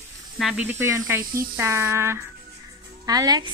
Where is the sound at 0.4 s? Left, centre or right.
Centre.